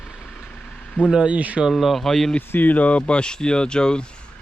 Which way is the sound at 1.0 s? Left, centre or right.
Right.